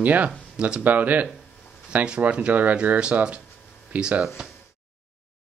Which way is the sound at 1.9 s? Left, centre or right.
Right.